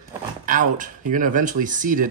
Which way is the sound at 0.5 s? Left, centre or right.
Centre.